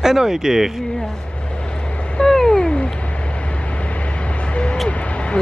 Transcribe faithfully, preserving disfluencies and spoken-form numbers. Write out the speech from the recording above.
En nog een keer. Ja.